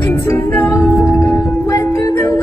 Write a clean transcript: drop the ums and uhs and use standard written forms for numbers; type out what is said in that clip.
And to know whether the